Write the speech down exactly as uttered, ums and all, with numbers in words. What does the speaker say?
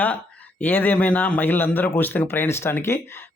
ఏదేమైనా మహిళలందరూ ఉచితంగా ప్రయాణించడానికి.